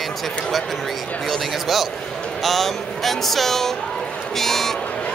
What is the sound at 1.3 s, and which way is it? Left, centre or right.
Speech, centre.